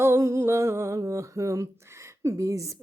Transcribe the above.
Allah'ım. Biz.